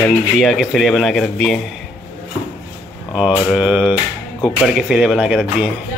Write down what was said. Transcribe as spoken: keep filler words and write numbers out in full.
दिया के फिले बना के रख दिए और कुक्कड़ के फिले बना के रख दिए।